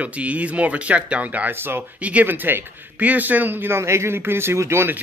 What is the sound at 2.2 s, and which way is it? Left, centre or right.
Speech, right.